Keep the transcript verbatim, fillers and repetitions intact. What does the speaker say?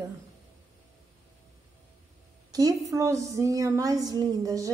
Que florzinha mais linda, gente.